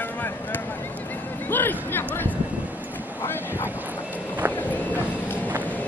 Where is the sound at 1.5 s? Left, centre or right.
Left.